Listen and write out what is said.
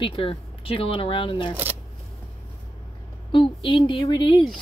Speaker jiggling around in there. Ooh, and there it is.